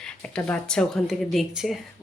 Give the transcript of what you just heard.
একটা বাচ্চা ওখান থেকে দেখছে।